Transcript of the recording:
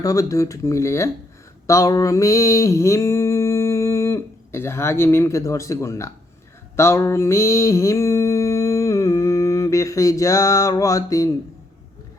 হবে দুই ঠোঁট মিলিয়ে। তারমিহিম, এই যে হাগি মিমকে ধরছে গুন্না। তারমিহিম বিহিজারাতিন।